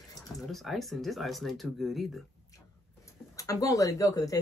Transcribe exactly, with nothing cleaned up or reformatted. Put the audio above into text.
I know this icing, this icing ain't too good either. I'm gonna let it go because it tastes.